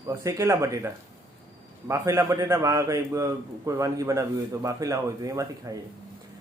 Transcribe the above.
શેકેલા બટેટા, બાફેલા બટેટા, કંઈ કોઈ વાનગી બનાવવી હોય તો બાફેલા હોય તો એમાંથી ખાઈએ.